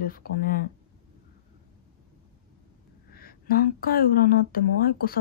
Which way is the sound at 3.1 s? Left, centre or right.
Left.